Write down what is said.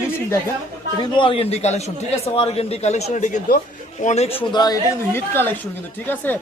Finishing দেখেন, এটা কিন্তু অর্গেন্ডি কালেকশন, ঠিক আছে? অর্গেন্ডি কালেকশন, এটা কিন্তু অনেক সুন্দর। আর এটা কিন্তু হিট কালেকশন কিন্তু, ঠিক আছে?